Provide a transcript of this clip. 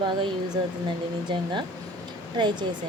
బాగా యూజ్ అవుతుందండి నిజంగా. ట్రై చేసేయండి.